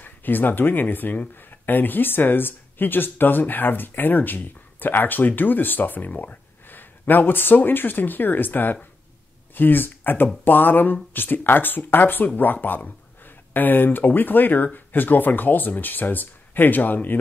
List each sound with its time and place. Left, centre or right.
0.0 s speech: left